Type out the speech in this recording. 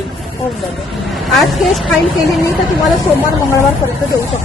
होऊन जाते. आज केस फाईल केली मी तर तुम्हाला सोमवार मंगळवारपर्यंत देऊ शकतो.